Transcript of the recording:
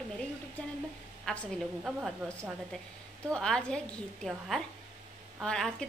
मेरे YouTube channel में आप सभी लोगों का बहुत बहुत स्वागत है। तो आज है घी त्यौहार और आज के